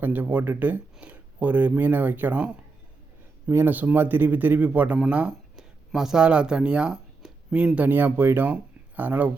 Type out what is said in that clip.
கொஞ்சம் போட்டுட்டு ஒரு மீனை வைக்கிறோம். மீனை சும்மா திருப்பி திருப்பி போட்டோம்னா மசாலா தனியாக மீன் தனியாக போயிடும். அதனால்.